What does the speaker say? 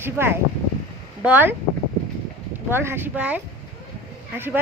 হাসি পায়? বল বল, হাসি পায়? হাসি পায়?